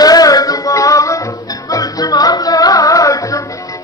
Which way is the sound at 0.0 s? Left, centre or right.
Left.